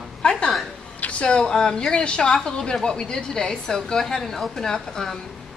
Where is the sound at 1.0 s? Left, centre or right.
Left.